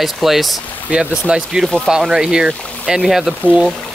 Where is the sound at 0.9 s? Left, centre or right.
Centre.